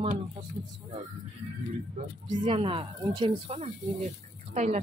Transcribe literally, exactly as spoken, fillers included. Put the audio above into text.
Алманың қосындысы ғой. Гибрид па? Бізде ана онша емес қой, ана нелер, қытайлар.